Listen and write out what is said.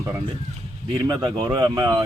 ఉంటారండి. దీని మీద గౌరవ